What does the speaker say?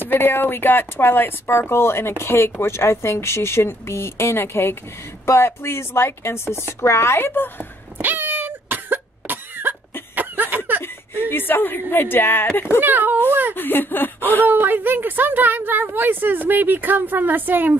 Video, we got Twilight Sparkle in a cake, which I think she shouldn't be in a cake. But please like and subscribe. And you sound like my dad. No. Although I think sometimes our voices maybe come from the same